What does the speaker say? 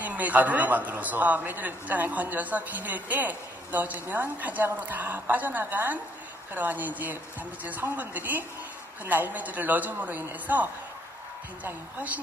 가루를 만들어서 메주를 건져서 비빌 때 넣어주면 간장으로 다 빠져나간 그러한 이제 단백질 성분들이 그 날메주를 넣어줌으로 인해서 된장이 훨씬.